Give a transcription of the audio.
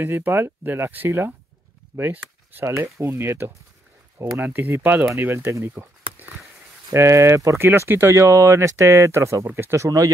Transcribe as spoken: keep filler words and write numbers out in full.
Principal de la axila, ¿veis? Sale un nieto o un anticipado a nivel técnico. Eh, ¿Por qué los quito yo en este trozo? Porque esto es un hoyo.